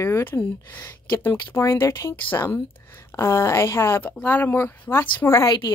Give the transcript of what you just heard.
And get them exploring their tank some. I have lots more ideas.